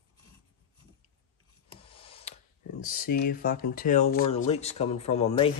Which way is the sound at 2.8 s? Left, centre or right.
Left.